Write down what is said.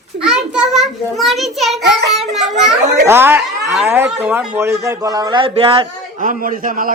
আর তোমার মরিচের গলার মালা। আয়, তোমার মরিচের গলা মালায় বিয়ার, আমার মরিচের মালা।